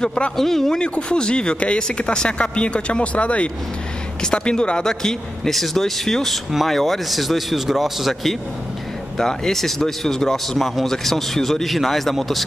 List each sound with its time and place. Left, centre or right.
0.0 s speech: centre